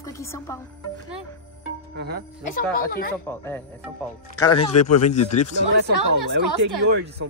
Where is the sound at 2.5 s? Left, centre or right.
Left.